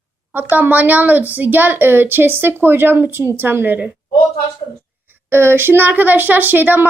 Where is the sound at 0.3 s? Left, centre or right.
Right.